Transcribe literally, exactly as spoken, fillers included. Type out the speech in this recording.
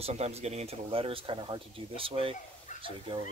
Sometimes getting into the letters is kind of hard to do this way. So you go over.